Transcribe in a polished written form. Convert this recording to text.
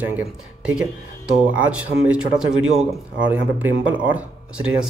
जाएंगे, ठीक है। तो आज हम एक छोटा सा वीडियो होगा और यहाँ पे प्रियम्बल और सिटीजनशिप।